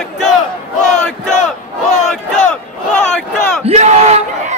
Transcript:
Fucked up! Fucked up! Fucked up! Fucked up! Yeah!